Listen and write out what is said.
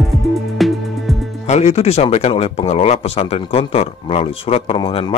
Hal itu disampaikan oleh pengelola pesantren Gontor melalui surat permohonan.